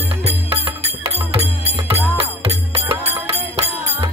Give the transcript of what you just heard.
(no speech)